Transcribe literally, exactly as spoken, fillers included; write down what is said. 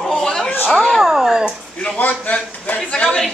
Oh. You know what? That, that, He's like, I'm gonna.